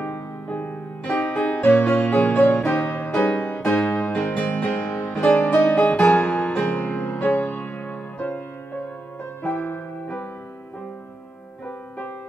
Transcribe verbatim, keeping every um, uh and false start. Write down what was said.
(no speech)